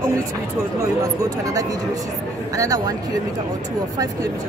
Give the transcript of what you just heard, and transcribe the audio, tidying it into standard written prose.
Only to be told, no, you must go to another village, which is another 1 kilometer or 2 or 5 kilometers.